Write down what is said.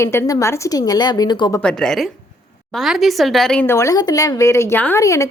என்கிட்ட இருந்து மறைச்சிட்டீங்கல்ல அப்படின்னு கோபப்படுறாரு. பாரதி சொல்றாரு, இந்த உலகத்துல வேற யார் எனக்கு